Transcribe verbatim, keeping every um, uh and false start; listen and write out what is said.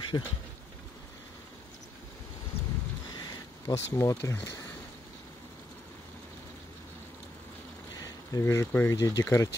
Посмотрим. Я вижу кое-где декоративные.